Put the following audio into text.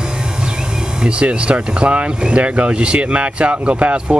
You see it start to climb. There it goes. You see it max out and go past 4.